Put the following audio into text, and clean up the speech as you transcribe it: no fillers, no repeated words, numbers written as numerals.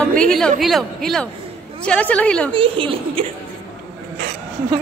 Mummy हिलो हिलो हिलो, चलो चलो हिलो।